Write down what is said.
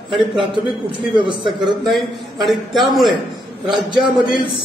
आणि प्राथमिक कुठली व्यवस्था करत नाही आणि त्यामुळे राज्यामधील.